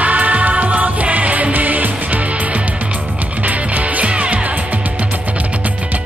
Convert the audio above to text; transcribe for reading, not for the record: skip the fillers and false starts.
I want candy. Yeah!